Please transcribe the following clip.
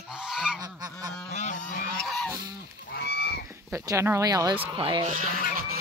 But generally all is quiet.